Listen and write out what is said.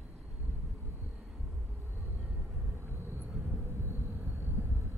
(no speech)